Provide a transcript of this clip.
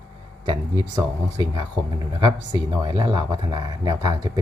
จันทร์22 สิงหาคมกันดูนะครับสีนอยและลาวพัฒนาแนวทางจะเป็น